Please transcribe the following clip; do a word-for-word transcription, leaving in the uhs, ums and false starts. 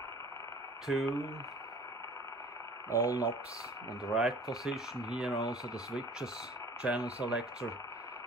Tune, all knobs on the right position here, also the switches, channel selector.